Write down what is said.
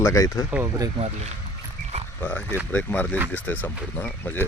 का इथं? हो, ब्रेक मारले. पहा, हे ब्रेक मारलेलं दिसतंय संपूर्ण म्हणजे.